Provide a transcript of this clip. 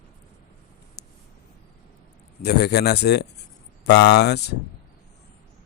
দেখো, এখানে আছে 5।